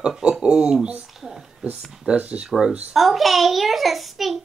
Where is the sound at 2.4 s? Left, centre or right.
Centre.